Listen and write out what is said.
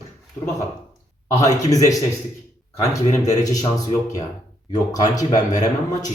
Dur bakalım. Aha, ikimiz eşleştik. Kanki benim derece şansı yok ya. Yok kanki, ben veremem maçı.